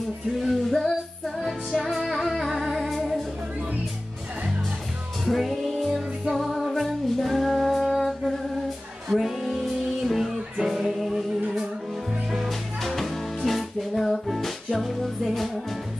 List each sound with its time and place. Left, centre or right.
0.4 s music: centre
1.9 s humming: centre
5.2 s music: centre
12.3 s music: centre